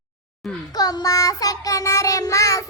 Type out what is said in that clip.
కొమ్మ సక్కన రెమ్మ.